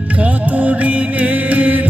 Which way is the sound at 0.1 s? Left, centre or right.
Right.